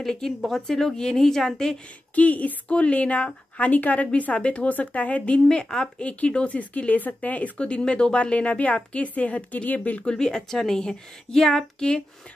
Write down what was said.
लेकिन बहुत से लोग ये नहीं जानते कि इसको लेना हानिकारक भी साबित हो सकता है। दिन में आप एक ही डोज इसकी ले सकते हैं, इसको दिन में 2 बार लेना भी आपके सेहत के लिए बिल्कुल भी अच्छा नहीं है। ये आपके